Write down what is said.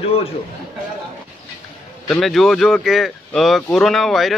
જુઓ છો કે કોરોના વાયરસ.